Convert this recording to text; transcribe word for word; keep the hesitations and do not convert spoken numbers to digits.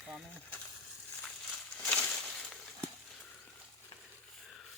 Coming.